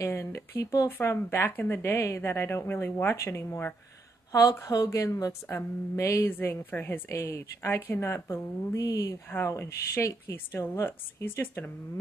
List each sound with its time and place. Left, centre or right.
0.2 s a woman's voice: left
0.8 s speech: left
1.8 s speech: left
4.3 s a woman's voice: left
6.2 s speech: left
7.1 s a woman's voice: left
9.5 s speech: left